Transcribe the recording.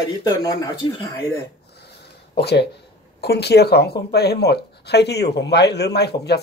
ฮีตเตอร์นอนหนาวชิบหายเลย โอเค คุณเคลียร์ของคุณไปให้หมด ให้ที่อยู่ผมไว้ หรือไม่ผมจะ